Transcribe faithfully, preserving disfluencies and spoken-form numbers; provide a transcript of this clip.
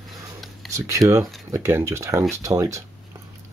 Secure, again just hand tight.